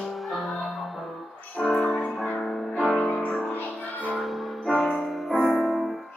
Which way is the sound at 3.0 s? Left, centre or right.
Left.